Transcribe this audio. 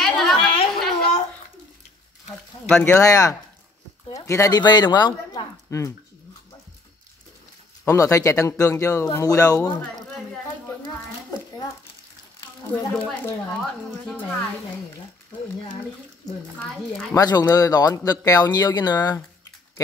Vẫn kêu thầy à? Khi thầy đi về đúng không? Ừ. Hôm đó thầy chạy tăng cường chứ mù đâu. Mà xuống rồi đón được kèo nhiều chứ nữa.